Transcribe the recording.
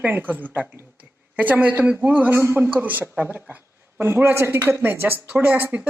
पेंड खजूर टाकले होते. ह्याच्यामध्ये तुम्ही गूळ घालून पण करू शकता बरं का, पण गुळाच्या टिकत नाही जास्त, थोडे असतील.